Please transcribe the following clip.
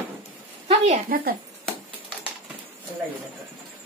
हाँ भैया, ढक्कन। लाइए ढक्कन।